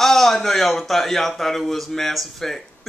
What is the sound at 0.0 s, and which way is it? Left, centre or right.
Speech, centre.